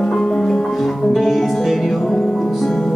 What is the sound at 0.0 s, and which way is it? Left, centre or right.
Music, centre.